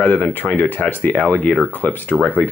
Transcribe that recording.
Rather than trying to attach the alligator clips directly